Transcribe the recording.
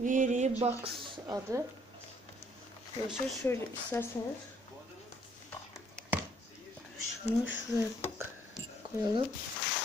Box adı. Arkadaşlar, şöyle isterseniz şunu şuraya koyalım.